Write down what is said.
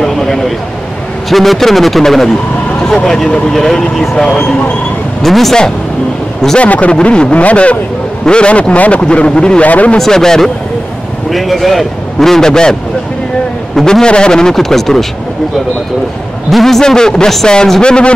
200. Kilometero na metero 200. Kuko kuhagenda kugerayo ni nk'isaha. Ni nk'isaha uzamuka ruguru iriya, ubwo umuhanda uhera hano ku muhanda kugera ruguru iriya haba ari munsi ya gare. Urenga gare. Urenga gare, ubwo ntihaba habana no kwitwaza itoroshi. Kwitwaza amatoroshi. Bivuze ngo basanzwe n'ubundi.